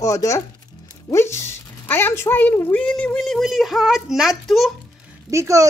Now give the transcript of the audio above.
Order, which I am trying really, really, really hard not to, because